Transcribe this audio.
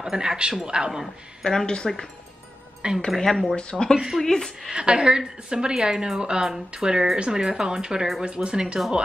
With an actual album. But I'm just like, can we have more songs, please? I heard somebody I know on Twitter, or somebody I follow on Twitter, was listening to the whole